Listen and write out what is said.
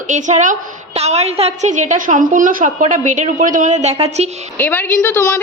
এছাড়াও টাওয়াল থাকছে, যেটা সম্পূর্ণ সবকটা বেডের উপরে তোমাদের দেখাচ্ছি। এবার কিন্তু তোমাদের।